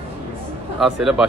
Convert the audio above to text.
Asya ile.